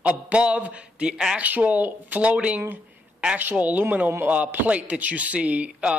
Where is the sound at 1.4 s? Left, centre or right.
Right.